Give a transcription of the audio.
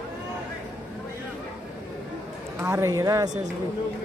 आ रही है ना SSB।